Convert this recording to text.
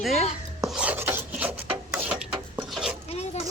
இது.